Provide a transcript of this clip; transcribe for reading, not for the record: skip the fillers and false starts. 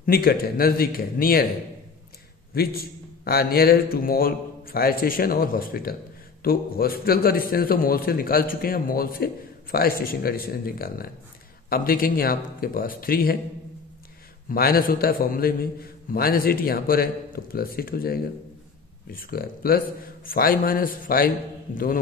निकट है, नज़दीक है, नियर है। Which are nearer to mall, fire station और हॉस्पिटल। तो हॉस्पिटल का डिस्टेंस तो मॉल से निकाल चुके हैं, अब मॉल से फायर स्टेशन का डिस्टेंस निकालना है। अब देखेंगे आपके पास 3 है, माइनस होता है फॉर्मूले में, -8 यहाँ पर है तो +8 हो जाएगा, square plus 5 minus 5 दोनों।